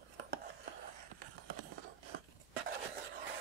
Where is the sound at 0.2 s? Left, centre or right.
Right.